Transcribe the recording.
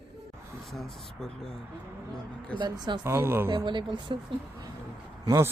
Lisanslı sporcu. Ben lisanslıyım. Allah Allah. Benim voleybol lisansım. Nasıl?